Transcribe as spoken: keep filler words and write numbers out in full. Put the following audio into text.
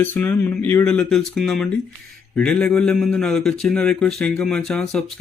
చేస్తున్నాను మనం ఈ వీడియోలో తెలుసుకుందామండి. వీడియోలోకి వెళ్ళే ముందు నాదొక చిన్న రిక్వెస్ట్, ఇంకా మన ఛానల్ సబ్స్క్రైబ్.